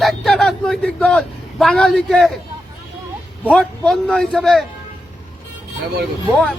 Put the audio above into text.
প্রত্যেকটা রাজনৈতিক দল বাঙালিকে ভোট পণ্য হিসেবে।